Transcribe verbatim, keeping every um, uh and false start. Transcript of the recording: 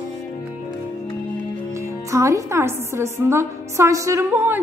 Tarih dersi sırasında saçlarım bu halde.